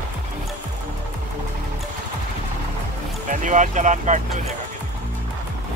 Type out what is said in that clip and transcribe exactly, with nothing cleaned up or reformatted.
पहली बार चालान काटते हुए देखा किसी।